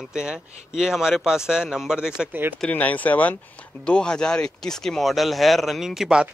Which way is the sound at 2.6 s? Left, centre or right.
Left.